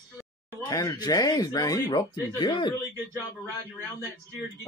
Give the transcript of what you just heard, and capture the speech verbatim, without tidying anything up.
Tanner James, man, he roped him good. Really good job of riding around that steer to get.